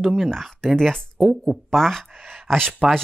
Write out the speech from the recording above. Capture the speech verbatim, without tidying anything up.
Dominar, tendem a ocupar as páginas.